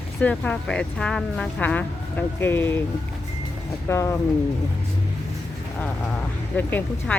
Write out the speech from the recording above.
เสื้อผ้าแฟชั่นนะคะกางเกง แล้วก็มี กางเกงผู้ชาย